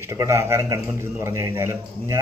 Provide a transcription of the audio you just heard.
ഇഷ്ടപ്പെട്ട ആഹാരം കൺമുന്നിലിരുന്ന് പറഞ്ഞു കഴിഞ്ഞാലും ഞാൻ.